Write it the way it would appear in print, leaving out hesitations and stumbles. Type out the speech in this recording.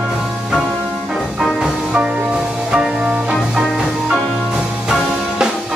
(no speech)